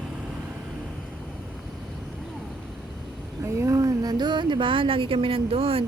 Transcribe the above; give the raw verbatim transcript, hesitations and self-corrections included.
Ayun, nandun, di ba? Lagi kami nandun.